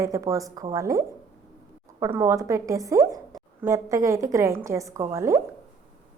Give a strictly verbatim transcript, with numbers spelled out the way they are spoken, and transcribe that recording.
అయితే పోసుకోవాలి. ఇప్పుడు మూత పెట్టేసి మెత్తగా అయితే గ్రైండ్ చేసుకోవాలి.